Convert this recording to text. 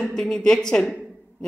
তিনি দেখছেন।